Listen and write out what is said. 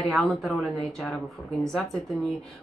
Реалната роля на HR в организацията ни.